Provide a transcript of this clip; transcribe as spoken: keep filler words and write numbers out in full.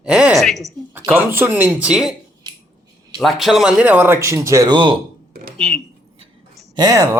ఏ శ్రీకృష్ణ. కంసుడి నుంచి లక్షల మందిని ఎవరు రక్షించారు? ఉమ్. ఏ.